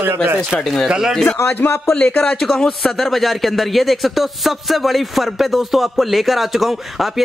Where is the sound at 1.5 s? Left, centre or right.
Left.